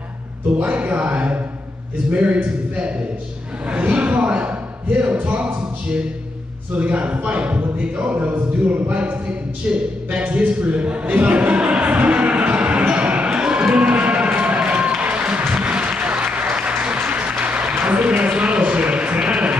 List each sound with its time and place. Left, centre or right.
0.7 s a man's voice: right
9.7 s a sound: right
15.0 s applause: right